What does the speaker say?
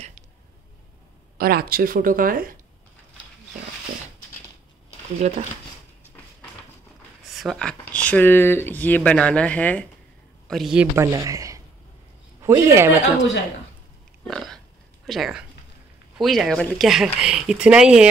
और actual photo कहाँ है? यहाँ पे। मुझे बता। सो एक्चुअल ये बनाना है और ये बना है, हो ही गया है, मतलब हो जाएगा। हाँ, हो जाएगा, हो ही जाएगा, मतलब क्या है, इतना ही है।